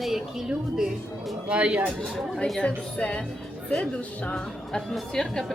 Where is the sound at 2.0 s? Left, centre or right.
Centre.